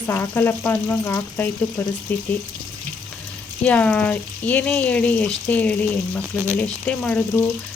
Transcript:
ಸಾಕಲ್ಲಪ್ಪ ಅನ್ನುವಂಗೆ ಆಗ್ತಾಯಿತ್ತು ಪರಿಸ್ಥಿತಿ. ಏನೇ ಹೇಳಿ, ಎಷ್ಟೇ ಹೇಳಿ, ಹೆಣ್ಮಕ್ಳುಗಳು ಎಷ್ಟೇ ಮಾಡಿದ್ರು.